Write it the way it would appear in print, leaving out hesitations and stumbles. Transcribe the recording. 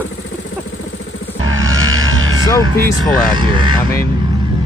So peaceful out here. I mean,